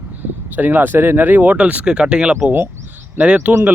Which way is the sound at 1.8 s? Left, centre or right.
Centre.